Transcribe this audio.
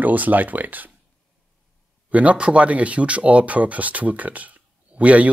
Is lightweight. We are not providing a huge all-purpose toolkit. We are